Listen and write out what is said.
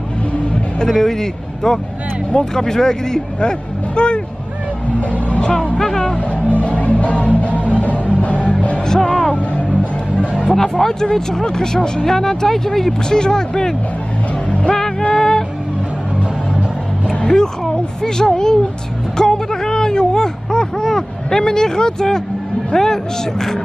En dat wil je niet, toch? Nee. Mondkapjes werken niet, hè? Doei. Zo, haha. Zo. Vanaf heute weer teruggeschossen. Ja, na een tijdje weet je precies waar ik ben. Maar, Hugo, vieze hond. We komen eraan, jongen. En meneer Rutte, hè,